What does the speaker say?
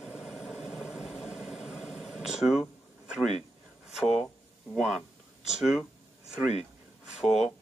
2, 3, 4, 1, 2, 3, 4.